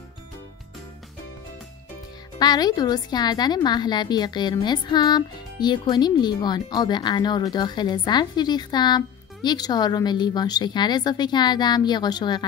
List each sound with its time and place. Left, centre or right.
2.3 s a woman's voice: centre